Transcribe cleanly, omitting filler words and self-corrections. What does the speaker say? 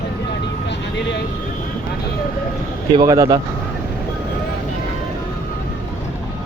हे बघा दादा.